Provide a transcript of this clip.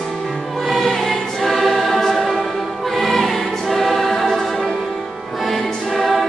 Winter, winter, winter.